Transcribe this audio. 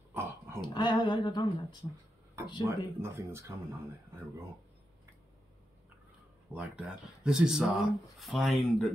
Oh, hold on. I done that, so it should be. Nothing is coming, honey. There we go. Like that. This is Find.